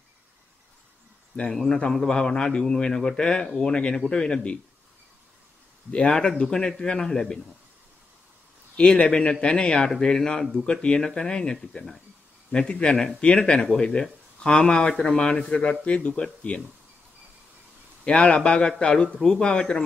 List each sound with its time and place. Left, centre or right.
1.5 s speech: centre
5.9 s speech: left
8.7 s speech: centre
15.8 s speech: left
18.0 s speech: left